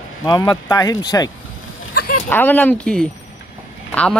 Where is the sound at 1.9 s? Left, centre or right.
Left.